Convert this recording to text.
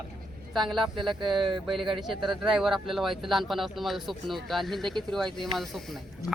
चांगलं आपल्याला बैलगाडी क्षेत्रात ड्रायव्हर आपल्याला व्हायचं लहानपणापासून माझं स्वप्न होतं आणि हिंदकेसरी व्हायचं हे माझं स्वप्न आहे.